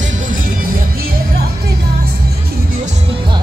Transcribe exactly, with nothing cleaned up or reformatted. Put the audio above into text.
De Bolivia, tierra feraz y de hospital.